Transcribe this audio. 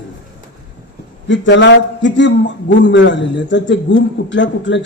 की त्याला किती गुण मिळालेले, तर ते गुण कुठल्या कुठल्या.